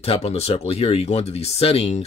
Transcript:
Tap on the circle here, you go into the settings.